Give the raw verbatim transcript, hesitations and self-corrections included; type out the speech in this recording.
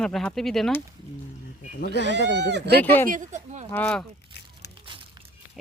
আপনার হাতে বিদে না? দেখেন, হ্যাঁ।